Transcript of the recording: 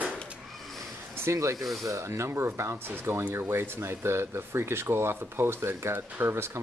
Seemed like there was a number of bounces going your way tonight. The freakish goal off the post that got Purvis coming.